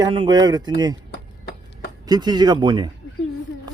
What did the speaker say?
하는 거야? 그랬더니 빈티지가 뭐니?